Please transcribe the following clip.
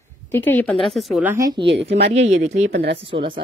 ठीक है, ये 15 से 16 है। ये देखिए मारिया, ये देख लीजिए, 15 से 16 साल।